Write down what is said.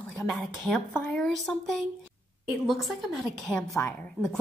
Like I'm at a campfire or something. It looks like I'm at a campfire and the